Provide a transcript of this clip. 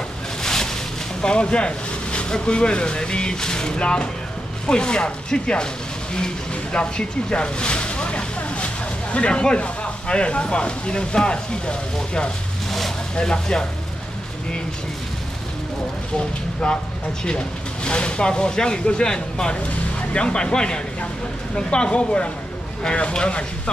200块啥？那几尾落呢？2、4、6、8只、7只落，2、4、6、7、7只落。这两份，哎呀，200，1、2、3、4只、5只，来6只，2、4、5、6、来7啦，来200块，香鱼阁啥200，200块尔，200块无人爱，哎呀，无人爱是。